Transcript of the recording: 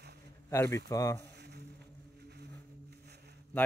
That'll be fun.